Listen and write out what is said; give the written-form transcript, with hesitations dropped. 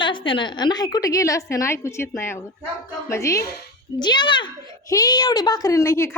असते ना, नाही कुठे गेलं असते ना, ऐकूच येत नाही अगं. म्हणजे जेवा ही एवढी भाकरी नाही. ही.